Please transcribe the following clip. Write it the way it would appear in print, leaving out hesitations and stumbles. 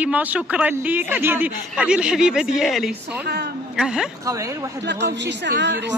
شكرا ليك. هذه الحبيبة ديالي. بقاو غير واحد. تلاقاو شي ساعة.